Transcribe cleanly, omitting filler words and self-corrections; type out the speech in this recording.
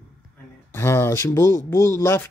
Hani Ha, şimdi bu laf.